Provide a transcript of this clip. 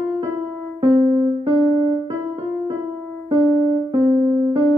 (no speech)